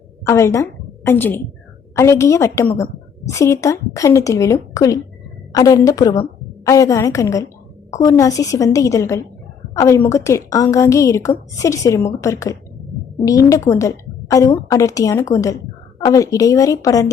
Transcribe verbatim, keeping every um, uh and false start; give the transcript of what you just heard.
அவள்தான் அஞ்சலி. அழகிய வட்டமுகம், சிரித்தால் கன்னத்தில் விழும் குழி, அடர்ந்த புருவம், அழகான கண்கள், கூர்நாசி சிவந்த இதழ்கள், அவள் முகத்தில் ஆங்காங்கே இருக்கும் சிறு சிறு முகப்பற்கள், நீண்ட கூந்தல், அதுவும் அடர்த்தியான கூந்தல், அவள் இடைவரை படர்ந்து.